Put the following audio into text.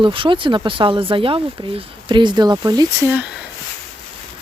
В шоці, написали заяву, приїздила поліція.